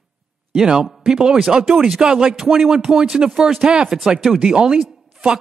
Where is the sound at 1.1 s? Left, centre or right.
Centre.